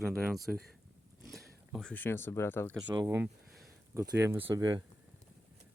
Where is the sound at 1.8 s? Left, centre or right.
Left.